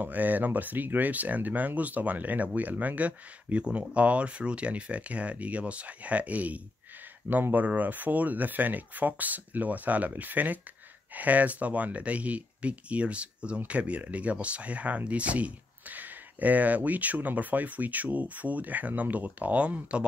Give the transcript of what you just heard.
Number 3، grapes and mangoes، طبعا العنب والمانجا بيكونوا are fruit يعني فاكهة، الإجابة الصحيحة A. Number 4، the fennec fox اللي هو ثعلب الفينيك has طبعا لديه big ears أذن كبيرة، الإجابة الصحيحة عندي C. We chew، number 5، we chew food، إحنا نمضغ الطعام طبعا.